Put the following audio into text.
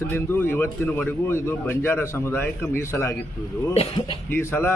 ಇವತ್ತಿನವರೆಗೂ ಇದು ಬಂಜಾರ ಸಮುದಾಯಕ್ಕೆ ಮೀಸಲಾಗಿತ್ತು. ಇದು ಈ ಸಲ.